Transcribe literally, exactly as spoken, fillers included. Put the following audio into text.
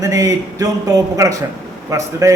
തന്നെ ഏറ്റവും top collection first day.